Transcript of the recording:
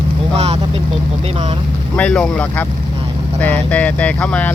ผมว่าถ้าเป็นผมผมไม่มานะ ไม่ลงหรอกครับ ใช่อันตราย แต่เขามา